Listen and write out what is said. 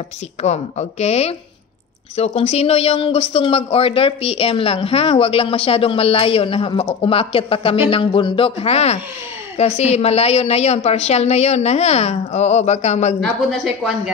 Capsicum, okay? So, kung sino yung gustong mag-order, PM lang ha. Huwag lang masyadong malayo na umaakyat pa kami ng bundok ha. Kasi malayo na yon, partial na yon ha. Oo, baka mag Napod na siya kuan.